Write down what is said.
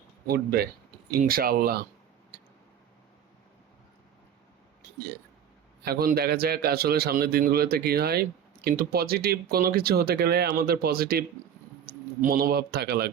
উঠবে ইনশাআল্লাহ। এখন দেখা যাক আসলে সামনের দিনগুলোতে কি হয়, কিন্তু পজিটিভ কোনো কিছু হতে গেলে আমাদের পজিটিভ মনোভাব থাকা লাগবে।